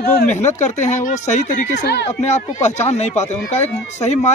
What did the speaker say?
वो मेहनत करते हैं वो सही तरीके से अपने आप को पहचान नहीं पाते, उनका एक सही।